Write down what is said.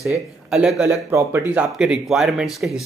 से अलग अलग प्रॉपर्टीज आपके रिक्वायरमेंट्स के हिसाब।